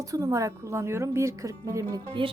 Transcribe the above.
6 numara kullanıyorum. 1.40 milimlik bir